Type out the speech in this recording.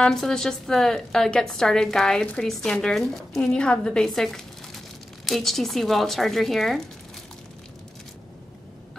So there's just the get started guide, pretty standard. And you have the basic HTC wall charger here.